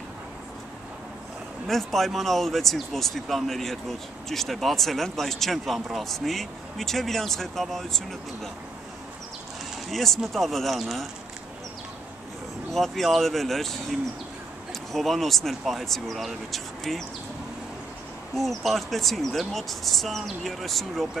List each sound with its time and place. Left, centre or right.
1.7 s speech: centre
9.8 s speech: centre
12.7 s speech: centre
18.3 s speech: centre